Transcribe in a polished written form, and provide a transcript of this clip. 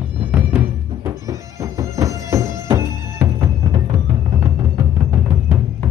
(no speech)